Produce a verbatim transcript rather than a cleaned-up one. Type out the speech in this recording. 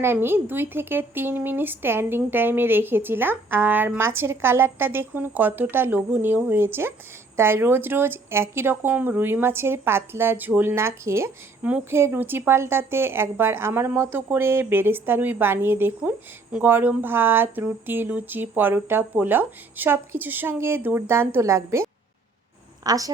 আমি দুই থেকে তিন মিনিট স্ট্যান্ডিং টাইমে রেখেছিলাম। আর মাছের কালারটা দেখুন কতটা লোভনীয় হয়েছে। তাই রোজ রোজ একই রকম রুই মাছের পাতলা ঝোল না খেয়ে মুখের রুচি পাল্টাতে একবার আমার মতো করে বেরেস্তা রুই বানিয়ে দেখুন। গরম ভাত, রুটি, লুচি, পরোটা, পোলাও সব কিছুর সঙ্গে দুর্দান্ত লাগবে। আশা।